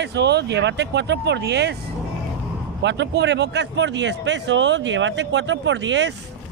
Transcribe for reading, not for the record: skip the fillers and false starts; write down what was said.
Pesos, llévate 4 por 10. 4 cubrebocas por 10 pesos, llévate 4 por 10.